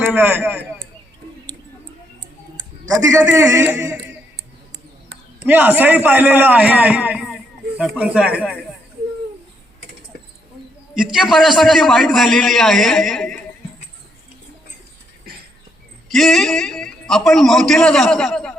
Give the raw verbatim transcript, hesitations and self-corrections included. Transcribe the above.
आहे. कधी कधी मी असंही पाहिलेलं आहे, सरपंच आहे, इतकी परिस्थिती वाईट झालेली आहे की आपण मौतीला जातो.